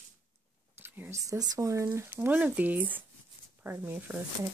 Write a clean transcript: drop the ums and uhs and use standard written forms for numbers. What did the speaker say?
Here's this one. One of these, pardon me for a second.